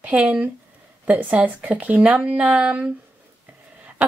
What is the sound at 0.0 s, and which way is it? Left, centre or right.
A woman's voice, centre.